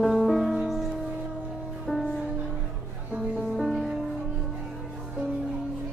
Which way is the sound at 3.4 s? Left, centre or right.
Centre.